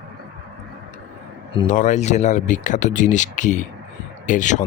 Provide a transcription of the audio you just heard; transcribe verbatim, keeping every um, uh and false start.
নড়াইল জেলার বিখ্যাত জিনিস কি এর?